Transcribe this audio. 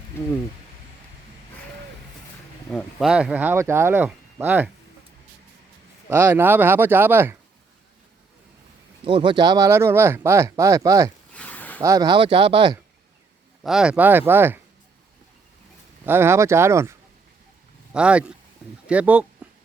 ไปไปหาพ่อจ๋าเร็วไป ไปนาไปหาพ่อจ๋าไป นู่นพ่อจ๋ามาแล้วนู่นไปไปไปไป ไปไปหาพ่อจ๋าไป ไปไปไป ไปไปหาพ่อจ๋านู่น ไป เจ๊ปุ๊ก